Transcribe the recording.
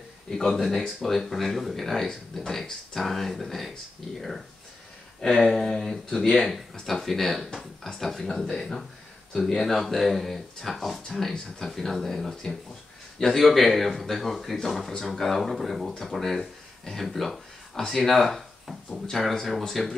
Y con the next podéis poner lo que queráis. The next time, the next year. To the end, hasta el final de, ¿no? To the end of times, hasta el final de los tiempos. Ya os digo que os dejo escrita una frase con cada uno porque me gusta poner ejemplos. Así nada, pues muchas gracias como siempre.